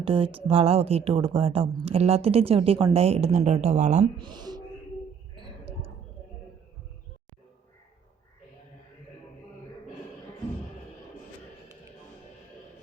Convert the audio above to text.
വളമൊക്കെ ഇട്ട് കൊടുക്കുക കേട്ടോ. എല്ലാത്തിന്റെയും ചുവട്ടിൽ കൊണ്ടുപോയി ഇടുന്നുണ്ട് കേട്ടോ വളം.